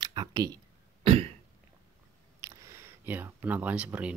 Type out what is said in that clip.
Aki. Ya, penampakannya seperti ini.